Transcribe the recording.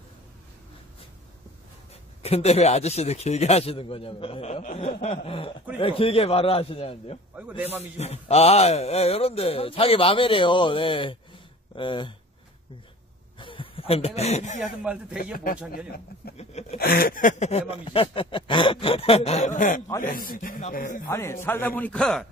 근데 왜 아저씨들 길게 하시는 거냐면요? 그러니까. 왜 길게 말을 하시냐는데요? 아이고, 내 맘이지 뭐. 아, 예, 여러분들, 자기 맘이래요. 네. 예. 아니, 내가 길게 하든 말든 대기업 못 참견이요. 내 맘이지. 아니, 살다 보니까.